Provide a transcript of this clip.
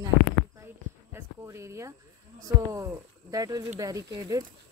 Identified as core area, so that will be barricaded.